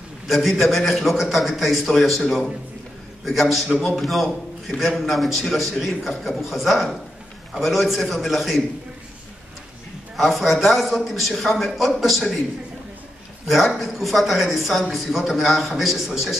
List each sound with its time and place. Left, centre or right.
0.3 s a man's voice: centre
3.3 s a man's voice: centre
10.1 s a man's voice: centre
13.5 s a man's voice: centre